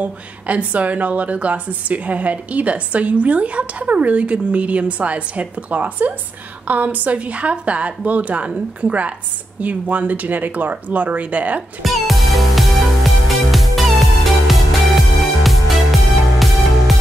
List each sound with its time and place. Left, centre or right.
0.0 s a woman's voice: right
9.6 s speech: right
11.8 s music: centre